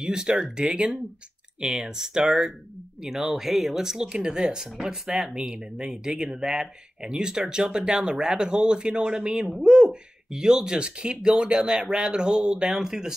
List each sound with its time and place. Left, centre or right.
0.0 s speech: centre